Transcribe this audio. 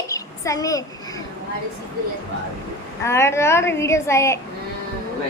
సన్నీ ఆడ వీడియోస్ అయ్యాయి.